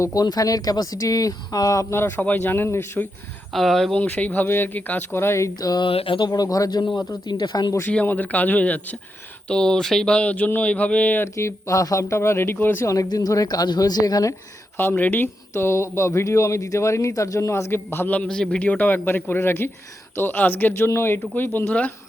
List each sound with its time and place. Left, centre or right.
0.0 s speech: left
1.9 s speech: left
3.5 s speech: centre
3.9 s speech: left
5.5 s a woman's voice: left
7.3 s speech: left
8.0 s speech: left
9.5 s a sound: centre
11.3 s speech: left
13.1 s a woman's voice: left
14.9 s speech: left
15.5 s a man's voice: left
18.1 s speech: centre